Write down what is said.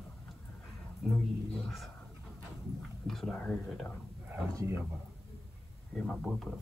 New Year's. This what I heard though. How did you hear about? Yeah, my boy put a